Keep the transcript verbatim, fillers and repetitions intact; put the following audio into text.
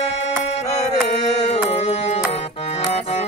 अरे ओ।